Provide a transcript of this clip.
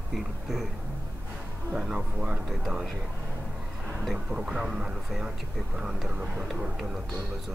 Il peut en avoir de danger d'un programme malveillant qui peut prendre le contrôle de nos.